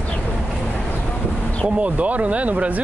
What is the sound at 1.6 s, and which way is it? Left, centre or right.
Speech, right.